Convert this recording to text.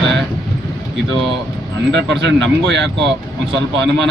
ಇದು 100% ನಮಗೂ ಯಾಕೋ ಒಂದು ಸ್ವಲ್ಪ ಅನುಮಾನ.